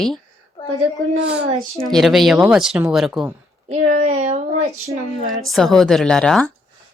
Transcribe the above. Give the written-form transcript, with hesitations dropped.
11వ వచనం 20వ వచనము వరకు. 20వ వచనం వరకు. సహోదరులారా,